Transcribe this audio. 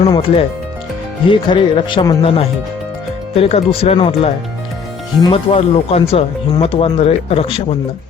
म्हटले आहे, हे खरे रक्षाबंधन आहे. तर एका दुसऱ्यानं म्हटलं आहे, हिंमतवान लोकांचं हिंमतवान रक्षाबंधन.